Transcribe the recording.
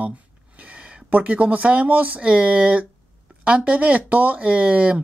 Porque como sabemos, antes de esto,